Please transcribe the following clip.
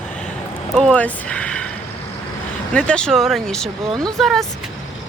Ось. Не те, що раніше було. Ну, зараз.